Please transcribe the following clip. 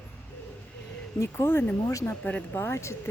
Ніколи не можна передбачити.